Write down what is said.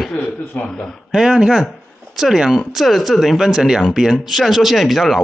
这厨房很大。哎呀，你看这等于分成两边，虽然说现在比较老。